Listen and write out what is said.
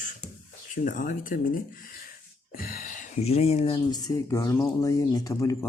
Şimdi A vitamini hücre yenilenmesi, görme olayı, metabolik.